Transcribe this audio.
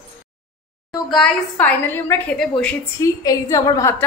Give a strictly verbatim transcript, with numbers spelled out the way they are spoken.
তো guys, finally আমরা খেতে বসেছি। এই যে আমার ভাতটা।